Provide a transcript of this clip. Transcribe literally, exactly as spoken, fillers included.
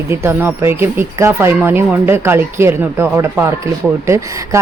എഴുതി തന്നു. അപ്പോഴേക്കും ഇക്ക ഫൈമോനെയും കൊണ്ട് കളിക്കുകയായിരുന്നു കേട്ടോ അവിടെ പാർക്കിൽ പോയിട്ട്.